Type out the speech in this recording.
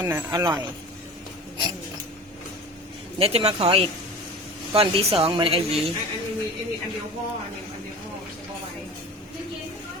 น่ะอร่อย เดี๋ยวจะมาขออีกก้อนที่สองเหมือนไอ้หยี อันนี้อันเดียวพ่ออันนี้อันเดียวพ่อพ่อไว้